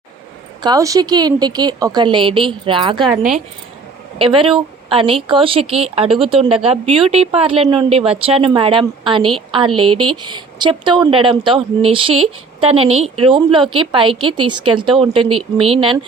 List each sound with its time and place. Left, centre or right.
0.6 s a woman's voice: centre
4.2 s speech: right
12.1 s speech: right
12.6 s speech: right